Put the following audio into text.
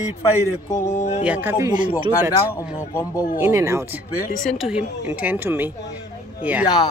Twa ire ko. Yeah, Kavi, you should do that. In and out. Listen to him and turn to me. Yeah.